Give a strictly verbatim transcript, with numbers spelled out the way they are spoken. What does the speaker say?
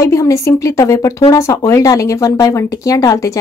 भी हमने सिंपली तवे पर थोड़ा सा ऑयल डालेंगे, one by one टिक्कियां डालते जाएंगे।